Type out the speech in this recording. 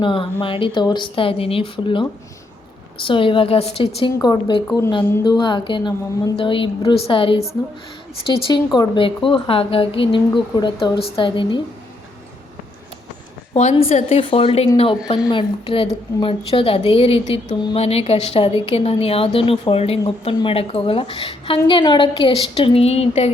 ಮಾಡಿ ತೋರಿಸ್ತಾ ಇದ್ದೀನಿ ಫುಲ್ಲು. ಸೊ ಇವಾಗ ಸ್ಟಿಚಿಂಗ್ ಕೊಡಬೇಕು ನಂದು ಹಾಗೆ ನಮ್ಮಮ್ಮಂದು ಇಬ್ಬರು ಸ್ಯಾರೀಸ್ನು ಸ್ಟಿಚಿಂಗ್ ಕೊಡಬೇಕು. ಹಾಗಾಗಿ ನಿಮಗೂ ಕೂಡ ತೋರಿಸ್ತಾ ಇದ್ದೀನಿ. ಒಂದು ಸತಿ ಫೋಲ್ಡಿಂಗ್ನ ಓಪನ್ ಮಾಡಿಬಿಟ್ರೆ ಅದಕ್ಕೆ ಮಡ್ಚೋದು ಅದೇ ರೀತಿ ತುಂಬಾ ಕಷ್ಟ. ಅದಕ್ಕೆ ನಾನು ಯಾವುದನ್ನು ಫೋಲ್ಡಿಂಗ್ ಓಪನ್ ಮಾಡೋಕ್ಕೋಗಲ್ಲ. ಹಾಗೆ ನೋಡೋಕ್ಕೆ ಎಷ್ಟು ನೀಟಾಗಿ.